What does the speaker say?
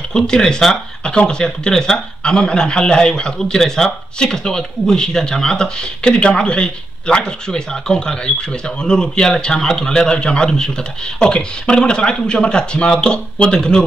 Ku diraysaa accountkaas ayaad ku diraysaa, ama macnaha maxaa lahay, waxaad u diraysaa si kasta oo aad ugu heshiidaan jaamacadda. Kadib jaamacaddu waxay lacagtaas ku shubaysaa akoonkaaga ayay ku shubaysaa oo Norway ku yaala, jaamacadduna leedahay oo jaamacaddu mas-uul ka tahay. Okay, markaas lacagta ugu shuba, markaad timaado waddanka Norway.